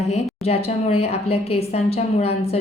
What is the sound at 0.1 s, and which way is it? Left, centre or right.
A woman's voice, left.